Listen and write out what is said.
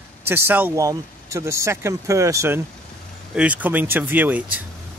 to sell one to the second person who's coming to view it.